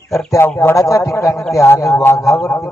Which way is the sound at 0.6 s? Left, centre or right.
Left.